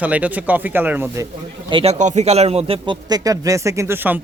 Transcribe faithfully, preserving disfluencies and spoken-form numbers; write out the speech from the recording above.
এটা হচ্ছে কফি কালারের মধ্যে, এটা কফি কালারের মধ্যে প্রত্যেকটা ড্রেসে কিন্তু।